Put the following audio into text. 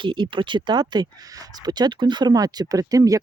і прочитати спочатку інформацію перед тим, як.